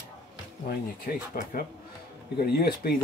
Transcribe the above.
Line your case back up. You've got a USB